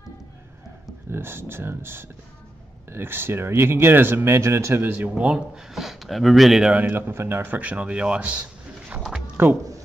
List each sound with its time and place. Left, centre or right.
1.1 s speech: right
4.9 s speech: centre
6.6 s speech: right
9.4 s speech: right